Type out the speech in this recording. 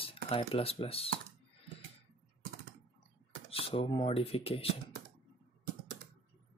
I plus plus. So modification.